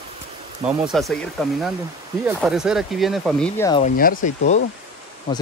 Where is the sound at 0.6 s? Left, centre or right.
Centre.